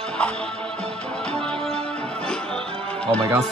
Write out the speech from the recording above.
Oh my god.